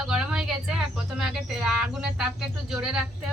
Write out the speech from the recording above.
গরম হয়ে গেছে। আর প্রথমে আগে আগুনের তাপটা একটু জোরে রাখতে।